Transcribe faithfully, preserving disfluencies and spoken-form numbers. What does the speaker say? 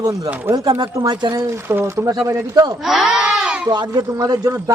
বন্ধুরা, welcome back to my channel. তো তোমরা সবাই রেডি তো? তো আজকে তোমাদের জন্য।